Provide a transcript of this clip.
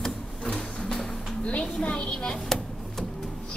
上に参ります。